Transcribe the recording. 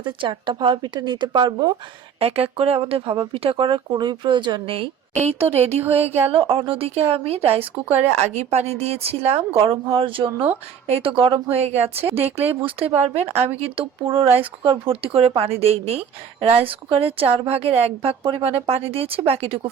4টা ভাপা পিঠা নিতে পারবো। এক এক করে আমাদের ভাপা পিঠা করার কোনোই প্রয়োজন নেই। এই তো রেডি হয়ে গেল। অন্যদিকে আমি রাইস কুকারে আগেই পানি দিয়েছিলাম গরম হওয়ার জন্য। এই তো গরম হয়ে গেছে, দেখলেই বুঝতে পারবেন আমি কিন্তু পুরো রাইস কুকার ভর্তি করে পানি দেইনি। রাইস কুকারে 4 ভাগের 1 ভাগ পরিমাণে পানি দিয়েছি, বাকিটুকু।